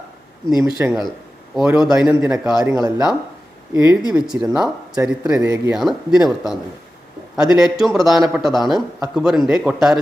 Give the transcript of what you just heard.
നിമിഷങ്ങൾ, ഓരോ ദൈനംദിന കാര്യങ്ങളെല്ലാം എഴുതി വച്ചിരുന്ന ചരിത്രരേഖയാണ് ദിനവൃത്താന്തങ്ങൾ. അതിലേറ്റവും പ്രധാനപ്പെട്ടതാണ് അക്ബറിന്റെ കൊട്ടാര.